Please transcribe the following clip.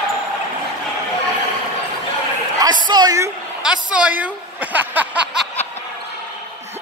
I saw you. I saw you.